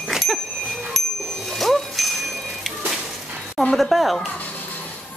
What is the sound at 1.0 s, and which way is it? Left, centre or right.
Bicycle bell, centre.